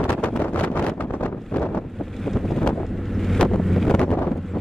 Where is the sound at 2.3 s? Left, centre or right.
Centre.